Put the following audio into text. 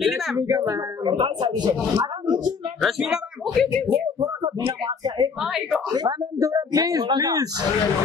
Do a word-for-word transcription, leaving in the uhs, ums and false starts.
Rashmika ma'am. Rashmika ma'am. Okay okay. वो थोड़ा सा बिना मास्क का एक। My God. Ma'am ma'am थोड़ा प्लीज प्लीज।